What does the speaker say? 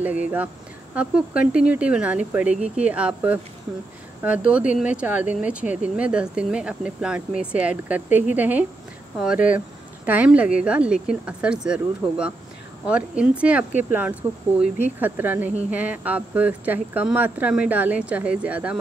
लगेगा। आपको कंटिन्यूटी बनानी पड़ेगी कि आप 2 दिन में, 4 दिन में, 6 दिन में, 10 दिन में अपने प्लांट में इसे ऐड करते ही रहें और टाइम लगेगा लेकिन असर ज़रूर होगा। और इनसे आपके प्लांट्स को कोई भी ख़तरा नहीं है। आप चाहे कम मात्रा में डालें चाहे ज़्यादा।